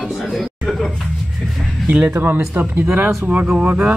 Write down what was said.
Ile to mamy stopni teraz? Uwaga, uwaga.